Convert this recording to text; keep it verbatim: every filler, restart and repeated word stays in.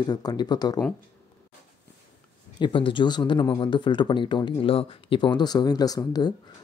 இது கண்டிப்பாக தரும். இப்போ இந்த ஜூஸ் வந்து நம்ம வந்து ஃபில்டர் பண்ணிக்கிட்டோம் இல்லைங்களா? இப்போ வந்து சர்விங் கிளாஸ் வந்து.